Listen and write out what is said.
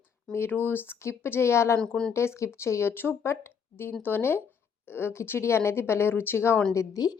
మీరు స్కిప్ చేయాలనుకుంటే స్కిప్ చేయొచ్చు, బట్ దీంతోనే కిచిడి అనేది భలే రుచిగా ఉండిద్ది.